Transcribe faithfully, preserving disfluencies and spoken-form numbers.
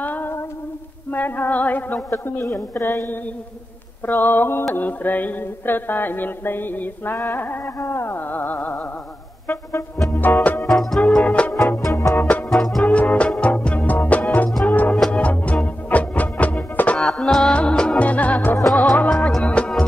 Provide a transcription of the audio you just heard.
មែនហើយក្នុងទឹកមានត្រី ប្រងនឹងស្រីត្រូវតែមានក្តីស្នេហា។ ស្អាតណាស់អ្នកណាក៏ស្រឡាញ់។